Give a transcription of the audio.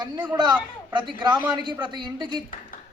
అన్నీ కూడా ప్రతి గ్రామానికి, ప్రతి ఇంటికి.